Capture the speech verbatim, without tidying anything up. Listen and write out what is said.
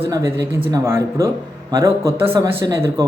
వ్యతిరేకించిన వారిప్పుడు మరో కొత్త సమస్యను ఎదుర్కో.